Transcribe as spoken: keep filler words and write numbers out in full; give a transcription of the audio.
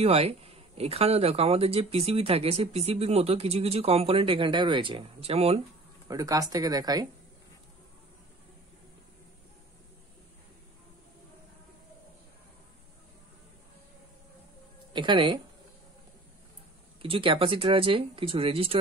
হয়, এখানেও দেখো আমাদের যে পিসিবি থাকে সেই পিসিবির মতো কিছু কিছু কম্পোনেন্ট এখানটায় রয়েছে। যেমন একটু কাছ থেকে দেখাই, এখানে কিছু ক্যাপাসিটর আছে, কিছু রেজিস্টার।